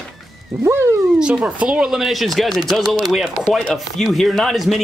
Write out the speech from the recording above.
Woo! So for floor eliminations, guys, it does look like we have quite a few here. Not as many